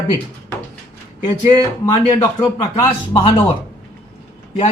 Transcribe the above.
विद्यापीठ याचे माननीय डॉक्टर प्रकाश महानवर.